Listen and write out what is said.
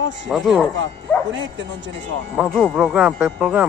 Ma tu, fatti, cunette non ce ne sono. Ma tu programma per programma.